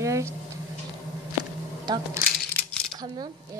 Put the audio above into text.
딱 하면.